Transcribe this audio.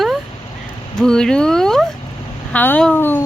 Bhuru, how.